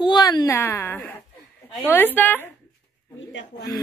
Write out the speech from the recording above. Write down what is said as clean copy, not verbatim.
Juana. ¿Cómo está?